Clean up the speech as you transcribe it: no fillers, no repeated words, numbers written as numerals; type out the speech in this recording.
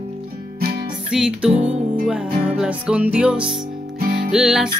Si tú hablas con Dios, las